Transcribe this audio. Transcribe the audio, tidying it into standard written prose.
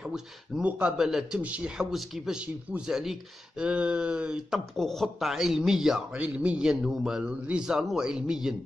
يحوس المقابلة تمشي، يحوس كيفاش يفوز عليك. يطبقوا خطه علمية، علميا هما les Allemands علميا.